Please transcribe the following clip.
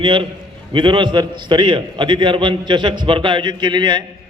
Junior Vidarbha स्तरीय Aditi urban चषक स्पर्धा आयोजित केलेली आहे.